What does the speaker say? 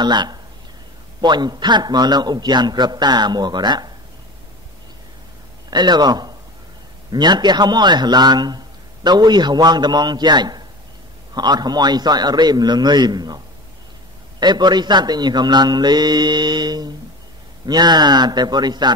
ลัก ป่อยทัดมาลงอุจยานกรับตามัวก็ได้ ไอ้แล้วก็ ญาติแกขโมยหลังตะวิหวังตะมองใจ อดขโมยซอยเรมละเงิมก็ ไอ้บริษัทนี่กำลังเลย ญาแต่บริษัท